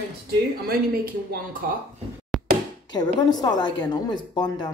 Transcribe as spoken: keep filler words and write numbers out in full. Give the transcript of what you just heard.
Going to do, I'm only making one cup. Okay, we're gonna start that again. I almost burned down.